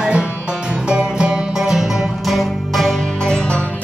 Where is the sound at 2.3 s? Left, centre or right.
Centre.